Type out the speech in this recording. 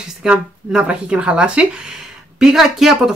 Ουσιαστικά να βραχεί και να χαλάσει. Πήγα και από το